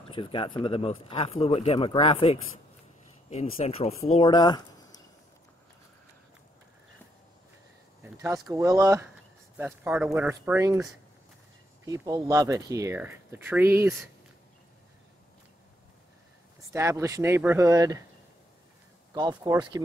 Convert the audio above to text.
Which has got some of the most affluent demographics in Central Florida. And Tuscawilla is the best part of Winter Springs. People love it here. The trees, established neighborhood, golf course community.